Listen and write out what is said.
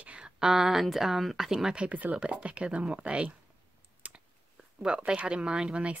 And I think my paper's a little bit thicker than what they had in mind when they